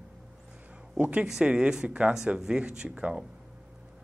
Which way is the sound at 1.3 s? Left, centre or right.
Centre.